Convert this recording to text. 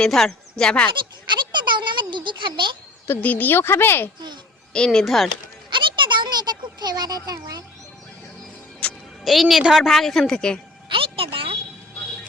ধর, যা ভাগ। আরেকটা দাও না, আমার দিদি খাবে। তো দিদিও খাবে? এই নে ধর। আরেকটা দাও না, এটা খুব ফেভারিট আমার। এই নে ধর, ভাগ এখান থেকে। আরেকটা দাও।